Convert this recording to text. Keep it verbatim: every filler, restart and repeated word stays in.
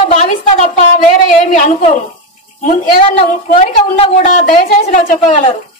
భావిస్తా తప్ప వేరే ఏమి అనుకోము. ఏదన్నా కోరిక ఉన్నా కూడా దయచేసి నాకు చెప్పగలరు.